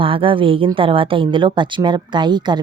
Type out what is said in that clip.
బాగా వేగిన తర్వాత ఇందులో పచ్చిమిరపకాయ,